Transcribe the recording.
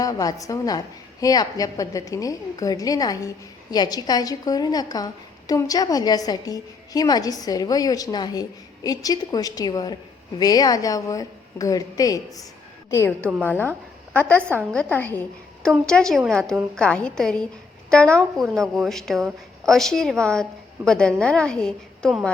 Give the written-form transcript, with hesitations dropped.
वाचवणार. हे आपल्या पद्धतीने घडले नाही याची काळजी करू नका. तुमच्या भल्यासाठी ही माझी सर्व योजना आहे. इच्छित गोष्टीवर वेळ आल्यावर घडतेच. देव तुम्हाला आता सांगत आहे, तुमच्या जीवनातून काहीतरी तणावपूर्ण गोष्ट आशीर्वाद बदलणार आहे. तुम्हाला.